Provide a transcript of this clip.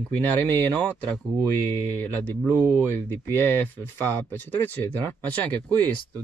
Inquinare meno, tra cui l'AdBlue, il DPF, il FAP, eccetera eccetera. Ma c'è anche questo.